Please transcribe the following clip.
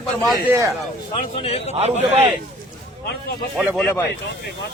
પર માલ છે. સારું છે ભાઈ. બોલે બોલે ભાઈ.